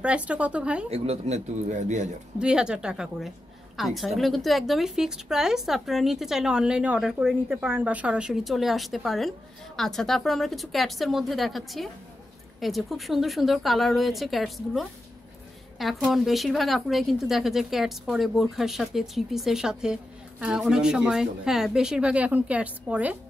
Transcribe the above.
প্রাইসটা কত ভাই? এগুলো তো আপনার 2000। 2000 টাকা করে। আচ্ছা, এগুলো কিন্তু একদমই ফিক্সড প্রাইস, আপনারা নিতে চাইলে অনলাইনে অর্ডার করে নিতে পারেন বা সরাসরি চলে আসতে পারেন। আচ্ছা, তারপর আমরা কিছু ক্যাটসের মধ্যে দেখাচ্ছি। এই যে খুব সুন্দর সুন্দর কালার রয়েছে ক্যাটসগুলো। এখন বেশিরভাগ আপুরাই কিন্তু দেখা যায় ক্যাটস পরে বোরখার সাথে, থ্রি পিসের সাথে, অনেক সময় হ্যাঁ বেশিরভাগই এখন ক্যাটস পরে।